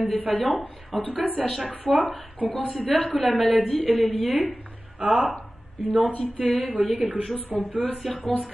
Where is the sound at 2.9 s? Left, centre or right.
Left.